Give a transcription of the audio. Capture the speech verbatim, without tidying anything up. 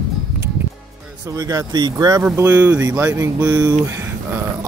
All right, so we got the Grabber Blue, the Lightning Blue, uh,